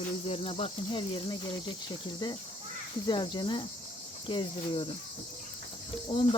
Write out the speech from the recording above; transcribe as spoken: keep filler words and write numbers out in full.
Böyle üzerine bakın, her yerine gelecek şekilde güzelce gezdiriyorum. on.